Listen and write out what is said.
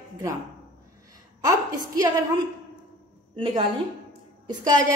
ग्राम। अब इसकी अगर हम निकालें, इसका आ जाए।